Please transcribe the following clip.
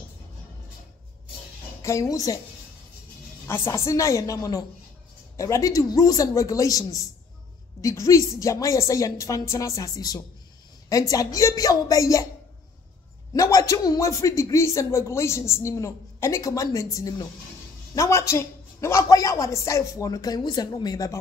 Kan hu sɛ asase no a yɛnam no, Awurade de rules and regulations, degrees de ama yɛ sɛ yɛmfa ntena asase so. Nti adeɛ bi a wobɛyɛ na watwe wo ho afiri degrees and regulations nim no ɛne commandments nim no, na watwe na wakɔyɛ awaresɛefoɔ no, kan hu sɛ nnome bɛba.